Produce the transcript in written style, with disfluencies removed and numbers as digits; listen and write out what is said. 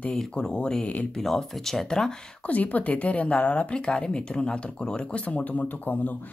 Il colore, il peel off, eccetera, così potete riandare ad applicare e mettere un altro colore. Questo è molto molto comodo.